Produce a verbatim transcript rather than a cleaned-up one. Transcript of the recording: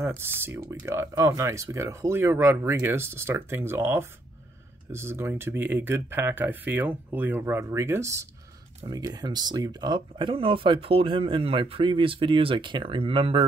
Let's see what we got. Oh, nice. We got a Julio Rodriguez to start things off. This is going to be a good pack, I feel. Julio Rodriguez. Let me get him sleeved up. I don't know if I pulled him in my previous videos. I can't remember.